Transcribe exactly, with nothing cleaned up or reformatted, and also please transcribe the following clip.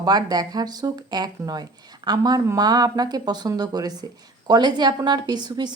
সবার দেখার চোখ এক নয়। আমার মা আপনাকে পছন্দ করেছে। কলেজে আপনার পিছু পিছু।